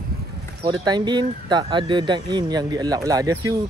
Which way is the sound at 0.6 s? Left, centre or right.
Centre.